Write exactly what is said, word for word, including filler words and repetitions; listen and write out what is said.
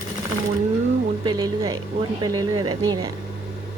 ก็หมุนหมุนไปเรื่อยๆวนไปเรื่อยๆแบบนี้แหละ